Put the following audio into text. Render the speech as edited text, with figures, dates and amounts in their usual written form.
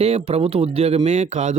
ప్రభుత్వ ఉద్యోగమే కాదు.